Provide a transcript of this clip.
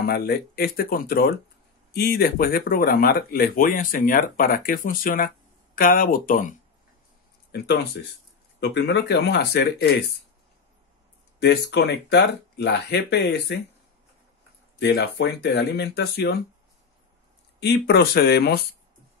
Programarle este control y después de programar les voy a enseñar para qué funciona cada botón. Entonces, lo primero que vamos a hacer es desconectar la GPS de la fuente de alimentación y procedemos.